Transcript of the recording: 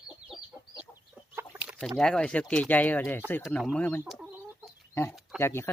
สัญญากับไอ้เสี่ยวเกใหญ่ว่าจะซื้อขนมมาหื้อมันนะ อยากกิ๋นข้าว